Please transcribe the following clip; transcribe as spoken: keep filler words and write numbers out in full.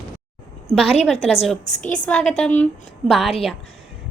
భార్యాభర్తల జోక్స్కి స్వాగతం. భార్య.